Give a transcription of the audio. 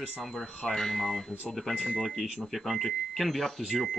Somewhere higher in the mountain, so depends on the location of your country, can be up to 0.